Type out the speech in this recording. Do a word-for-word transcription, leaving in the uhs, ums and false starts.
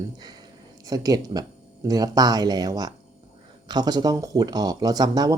สะเก็ดแบบเนื้อตายแล้วอะ เขาก็จะต้องขูดออก เราจำได้ว่า